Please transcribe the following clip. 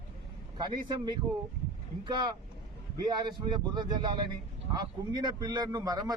కనీసం మీకు ఇంకా బీఆర్ఎస్ మీద బురద జల్లాలని ఆ కుంగిన పిల్లర్ను మరమ్మతు.